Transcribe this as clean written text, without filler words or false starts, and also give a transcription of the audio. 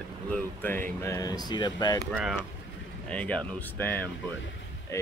Little thing, man. See that background? I ain't got no stand, but hey.